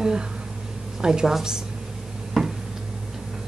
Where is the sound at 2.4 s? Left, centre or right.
Centre.